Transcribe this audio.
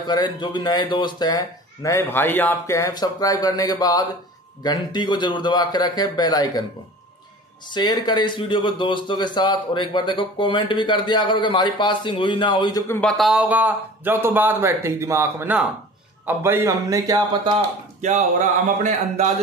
करें। जो भी नए दोस्त हैं, नए भाई आपके हैं, सब्सक्राइब करने के बाद घंटी को जरूर दबा के रखें, बेल आइकन को शेयर करें इस वीडियो को दोस्तों के साथ। और एक बार देखो कमेंट भी कर दिया करो कि हमारी पासिंग हुई ना हुई, जब तुम बताओगा जब तो बात बैठेगी दिमाग में ना। अब भाई हमने क्या पता क्या हो रहा, हम अपने अंदाजे।